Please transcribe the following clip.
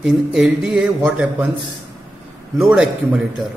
In LDA, what happens? Load accumulator.